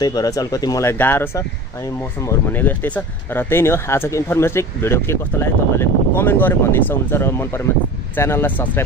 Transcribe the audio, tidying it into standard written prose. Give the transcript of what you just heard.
त्यही भएर चाहिँ अलिकति मलाई गाह्रो छ। अनि मौसमहरू भनेको यस्तै छ र त्यही नै हो आजको इन्फर्मेटिभ भिडियो। के कस्तो लाग्यो तपाईँहरूले कमेन्ट गरेर भनिदिनु सक्नुहुन्छ र मन परेमा च्यानललाई सब्सक्राइब।